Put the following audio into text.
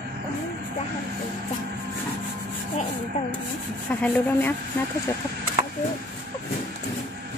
Hais lus rau me ab, nab thaj tsis qab.